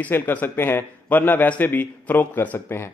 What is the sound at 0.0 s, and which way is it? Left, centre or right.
Speech, left.